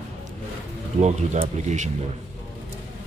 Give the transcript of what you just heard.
It works with the application there.